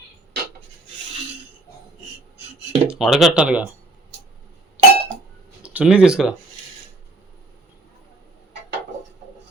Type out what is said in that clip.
వడకట్టాలిగా. చున్నీ తీసుకురా.